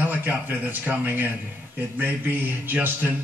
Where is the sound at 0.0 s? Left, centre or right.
Right.